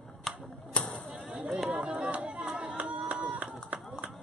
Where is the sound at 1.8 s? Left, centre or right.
Right.